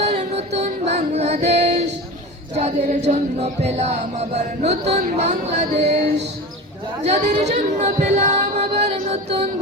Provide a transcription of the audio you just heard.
নতুন বাংলাদেশ, যাদের জন্য পেলাম আবার নতুন বাংলাদেশ, যাদের জন্য পেলাম আবার নতুন।